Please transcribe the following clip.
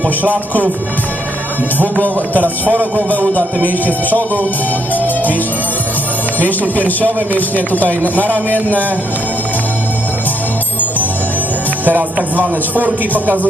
Pośladków, dwugłowe, teraz czworogłowe uda, te mięśnie z przodu, mięśnie piersiowe, mięśnie tutaj naramienne. Teraz tak zwane czwórki pokazuję.